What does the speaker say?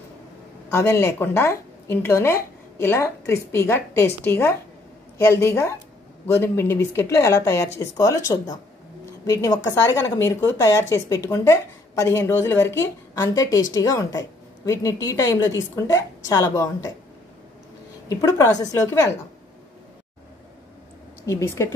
Oven లేకుండా ఇంట్లోనే ఇలా క్రిస్పీగా, టేస్టీగా, హెల్తీగా గోధుమ పిండి బిస్కెట్లు ఎలా తయారు చేసుకోవాలో చూద్దాం. వీటిని ఒక్కసారి కనుక మీరు తయారు చేసి పెట్టుకుంటే 15 రోజుల వరకు అంతే టేస్టీగా ఉంటాయి. వీటిని టీ టైంలో తీసుకుంటే చాలా బాగుంటాయి. ఇప్పుడు ప్రాసెస్లోకి వెళ్దాం. ఈ బిస్కెట్లు